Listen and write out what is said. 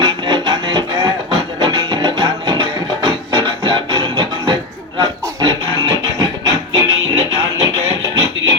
மீன் நானுங்க, வஞ்சர மீன் நானுங்க, இயேசு ராஜா விரும்புகின்ற நானுங்க, மத்தி மீன் நானுங்க, நெத்திலி.